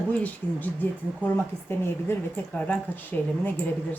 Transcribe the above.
Bu ilişkinin ciddiyetini korumak istemeyebilir ve tekrardan kaçış eylemine girebilir.